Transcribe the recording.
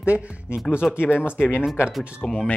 Incluso aquí vemos que vienen cartuchos como